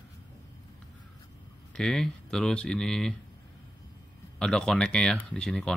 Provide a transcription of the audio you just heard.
Oke, terus ini ada connect-nya ya, di sini.